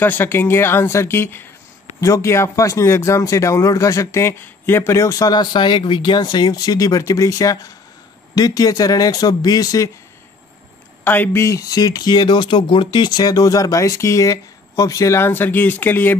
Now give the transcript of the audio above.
कर सकेंगे आंसर की, जो कि आप first news exam से डाउनलोड कर सकते हैं। ये प्रयोगशाला सहायक विज्ञान संयुक्त सीधी भर्ती परीक्षा द्वितीय चरण 120 IB seat की है दोस्तों, 29/6/2022 की है ऑफिशियल आंसर की। इसके लिए।